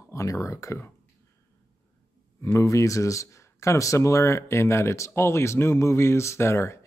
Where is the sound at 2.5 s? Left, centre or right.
Left.